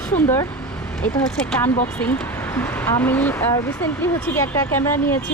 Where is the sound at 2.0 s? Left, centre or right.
Centre.